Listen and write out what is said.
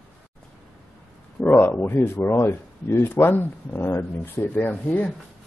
Right, well here's where I used one. You can see it down here.